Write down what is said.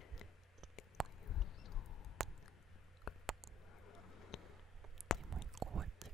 Ты мое солнышко. Ты мой котик.